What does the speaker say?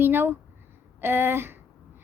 Minął.